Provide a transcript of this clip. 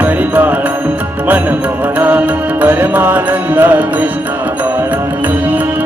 Bala, मनमोहना Paramananda Krishna Bala.